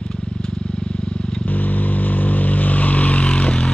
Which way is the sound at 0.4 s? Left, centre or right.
Left.